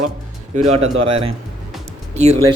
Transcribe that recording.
ഇവരുമായിട്ട് എന്താ പറയുക, ഈ റിലേഷൻ.